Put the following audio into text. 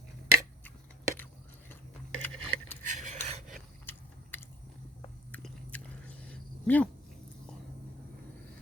Meow.